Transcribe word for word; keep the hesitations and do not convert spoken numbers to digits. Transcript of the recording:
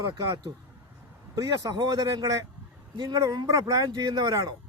വബറകാതുഹു. പ്രിയ സഹോദരങ്ങളെ, നിങ്ങൾ ഉംറ പ്ലാൻ ചെയ്യുന്നവരാണോ?